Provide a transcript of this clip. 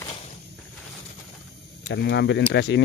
Dan mengambil interest ini.